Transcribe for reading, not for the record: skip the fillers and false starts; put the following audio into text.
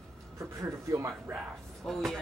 Prepare to feel my wrath. Oh yeah.